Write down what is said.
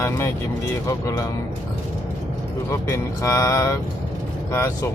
านแม่กิมลีเขากำลัง คือเขาเป็นค้าส่ง